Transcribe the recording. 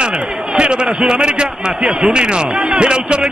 0 para Sudamérica, Matías Zunino, el autor del